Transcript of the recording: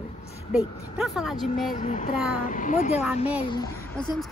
Bem, para falar de Marilyn, para modelar Marilyn, nós temos que